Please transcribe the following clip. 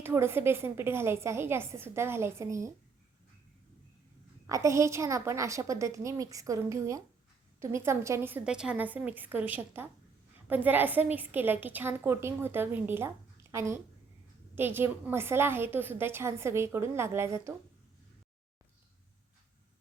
थोडंसं बेसन पीठ घालायचं आहे, जास्तसुद्धा घालायचं नाही. आता हे छान आपण अशा पद्धतीने मिक्स करून घेऊया. तुम्ही चमच्यानेसुद्धा छान असं मिक्स करू शकता, पण जर असं मिक्स केलं की छान कोटिंग होतं भेंडीला आणि ते जे मसाला आहे तो सुद्धा छान सगळीकडून लागला जातो.